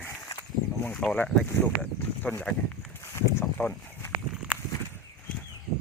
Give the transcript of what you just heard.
นี่มะม่วงโตแล้วได้กินลูกแล้วต้นใหญ่ สองต้น